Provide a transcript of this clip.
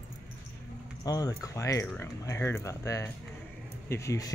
Oh, the quiet room. I heard about that. If you